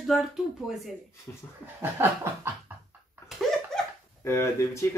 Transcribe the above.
Doar tu pozele. De obicei.